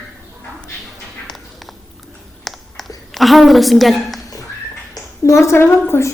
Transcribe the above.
Aha oradasın, gel. Doğru tarafa mı koşuyor?